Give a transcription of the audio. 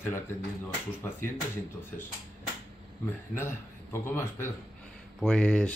Atendiendo a sus pacientes y entonces, nada, poco más, Pedro. Pues.